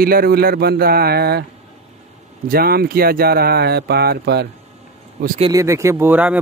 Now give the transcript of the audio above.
Pillar wheeler बन रहा है, जाम किया जा रहा है पहाड़ पर। उसके लिए देखिए बोरा में।